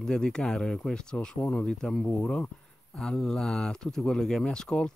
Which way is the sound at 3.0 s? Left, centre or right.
Centre.